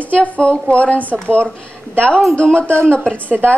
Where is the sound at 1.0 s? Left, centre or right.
Right.